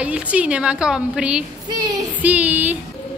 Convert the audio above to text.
Il cinema compri? Sì. Sì?